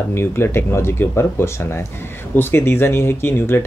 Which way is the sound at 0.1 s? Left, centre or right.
Left.